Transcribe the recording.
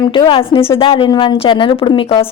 To Hasini Sudha all in one channel. ఇప్పుడు మీకోసం.